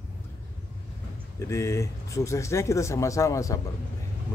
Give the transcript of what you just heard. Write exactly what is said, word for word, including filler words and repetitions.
Jadi suksesnya kita sama-sama sabar.